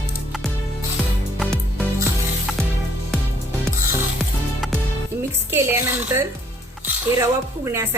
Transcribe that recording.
Mix केल्यानंतर हे रवा फुगण्यासाठी.